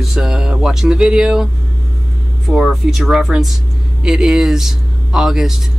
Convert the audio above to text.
Watching the video for future reference, it is August.